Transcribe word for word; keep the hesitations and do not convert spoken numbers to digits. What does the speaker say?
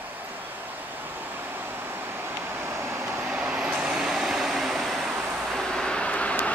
(no speech)